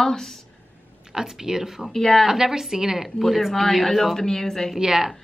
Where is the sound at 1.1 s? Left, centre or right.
Centre.